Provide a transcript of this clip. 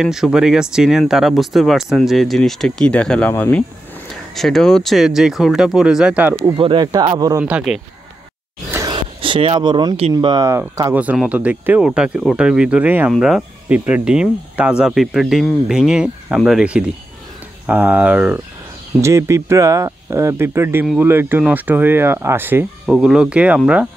সুপারি গাছ চিনেন তারা বুঝতে পারছেন যে জিনিসটা কি দেখালাম আমি। সেটা হচ্ছে যে খোলটা পড়ে যায় তার উপরে একটা আবরণ থাকে, সেই আবরণ কিংবা কাগজের মতো দেখতে, ওটার ভিতরেই আমরা পিঁপড়ের ডিম, তাজা পিঁপড়ের ডিম ভেঙে আমরা রেখে দিই। আর যে পিঁপড়ার ডিমগুলো একটু নষ্ট হয়ে আসে ওগুলোকে আমরা